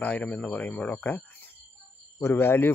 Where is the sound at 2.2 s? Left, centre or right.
Left.